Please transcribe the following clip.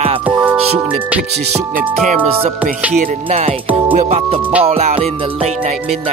Shooting the pictures, shooting the cameras up in here tonight. We about to ball out in the late night, midnight.